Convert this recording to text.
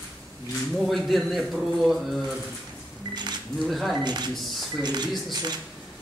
Мова йде не про нелегальні якісь сфери бізнесу.